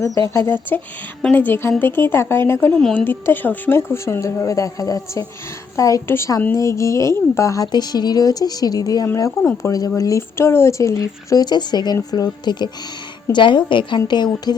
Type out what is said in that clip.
দেখা যাচ্ছে, মানে যেখান থেকেই তাকাই না কেন মন্দিরটা সবসময় খুব সুন্দরভাবে দেখা যাচ্ছে। তাই একটু সামনে গিয়েই বাঁ হাতে সিঁড়ি রয়েছে, সিঁড়ি দিয়ে আমরা এখন উপরে যাব। লিফটও রয়েছে, লিফট রয়েছে সেকেন্ড ফ্লোর থেকে। যাই হোক, এখানটায় উঠে।